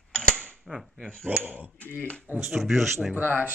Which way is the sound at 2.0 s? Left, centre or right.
Left.